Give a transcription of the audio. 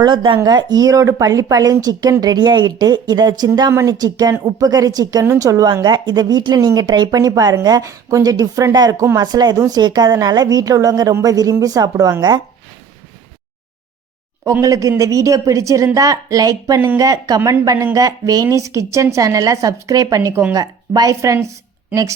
அவ்வளோதாங்க, Erode Pallipalayam chicken ready ஆகிட்டு. இதை சிந்தாமணி சிக்கன், உப்புக்கறி சிக்கன்னு சொல்லுவாங்க. இதை வீட்டில் நீங்கள் ட்ரை பண்ணி பாருங்கள். கொஞ்சம் டிஃப்ரெண்ட்டாக இருக்கும். மசாலா எதுவும் சேர்க்காதனால வீட்டில் உள்ளவங்க ரொம்ப விரும்பி சாப்பிடுவாங்க. உங்களுக்கு இந்த வீடியோ பிடிச்சிருந்தா லைக் பண்ணுங்கள், கமெண்ட் பண்ணுங்கள். வேணிஸ் கிச்சன் சேனலை சப்ஸ்கிரைப் பண்ணிக்கோங்க. Bye friends, next.